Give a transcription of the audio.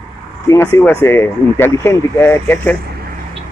¿Quién ha sido ese inteligente que ha hecho esto?